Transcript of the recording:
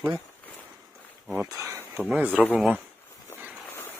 От, то ми зробимо.